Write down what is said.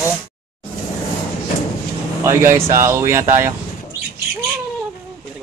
Okay guys, uwi na tayo.